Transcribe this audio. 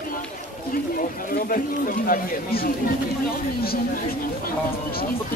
Rowerki są takie.